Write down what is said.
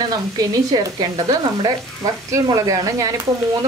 നമുക്കിനി ചേർക്കേണ്ടത് നമ്മുടെ വറ്റൽ മുളകാണ്. ഞാനിപ്പോൾ 3